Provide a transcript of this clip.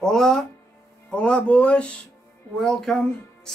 Olá, olá boas, welcome.